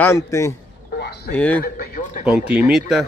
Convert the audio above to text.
Con climita.